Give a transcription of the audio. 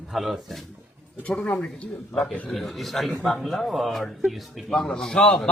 ভালো আছেন? ছোট নাম রেখেছি। Okay, you speak Bangla or you speak Bangla, Bangla.